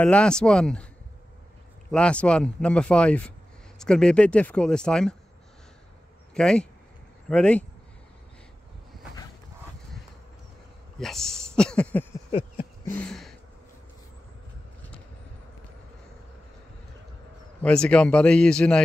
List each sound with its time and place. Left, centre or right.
0.0 s speech: centre
1.9 s speech: centre
6.3 s speech: centre
11.0 s speech: centre
12.3 s a sound: left
12.9 s a sound: centre
17.6 s speech: centre